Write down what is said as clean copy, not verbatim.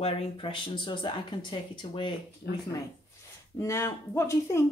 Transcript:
Impression so that I can take it away with me. Now, what do you think?